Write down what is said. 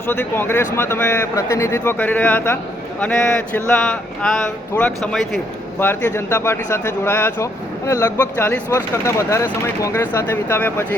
વર્ષોથી કોંગ્રેસમાં તમે પ્રતિનિધિત્વ કરી રહ્યા હતા અને છેલ્લા આ થોડાક સમયથી ભારતીય જનતા પાર્ટી સાથે જોડાયા છો અને લગભગ 40 વર્ષ કરતાં વધારે સમય કોંગ્રેસ સાથે વિતાવ્યા પછી.